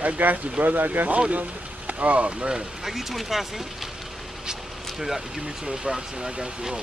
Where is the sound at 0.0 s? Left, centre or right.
Right.